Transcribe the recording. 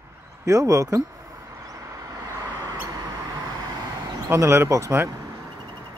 You're welcome. On the letterbox, mate.